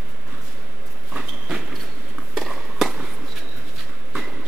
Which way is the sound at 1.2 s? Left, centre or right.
Centre.